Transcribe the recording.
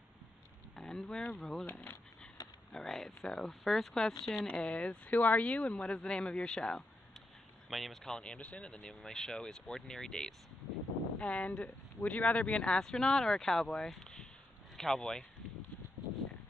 And we're rolling. All right, so first question is, who are you and what is the name of your show? My name is Colin Anderson, and the name of my show is Ordinary Days. And would you rather be an astronaut or a cowboy? Cowboy.